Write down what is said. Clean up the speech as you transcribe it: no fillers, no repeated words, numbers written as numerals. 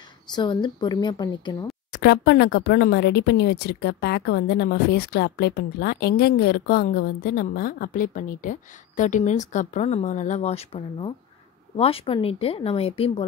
So வந்து பொறுமையாக பண்ணிக்கணும். ஸ்க்ரப் பண்ணக்கப்புறம் நம்ம ரெடி பண்ணி வச்சுருக்க பேக்கை வந்து நம்ம ஃபேஸ்க்கு அப்ளை பண்ணிக்கலாம். எங்கெங்கே இருக்கோ அங்கே வந்து நம்ம அப்ளை பண்ணிவிட்டு 30 மினிட்ஸ்க்கு அப்புறம் நம்ம நல்லா வாஷ் பண்ணணும். வாஷ் பண்ணிவிட்டு நம்ம எப்பயும் போல்.